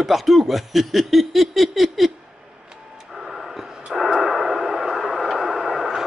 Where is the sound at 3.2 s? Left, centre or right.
Centre.